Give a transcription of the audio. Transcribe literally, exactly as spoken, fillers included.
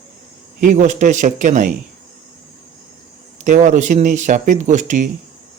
ही गोष्ट शक्य नाही. तेव्हा ऋषींनी शापित गोष्टी.